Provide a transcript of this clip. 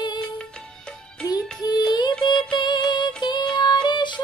পৃথিবীতে কি আর।